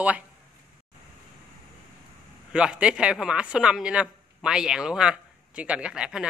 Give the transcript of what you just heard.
Rồi tiếp theo mã số 5 nha anh em, mai vàng luôn ha, chân cành rất đẹp ha.